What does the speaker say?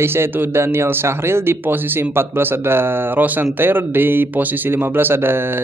Malaysia itu Daniel Syahril, di posisi 14 ada Rosen Ter, di posisi 15 ada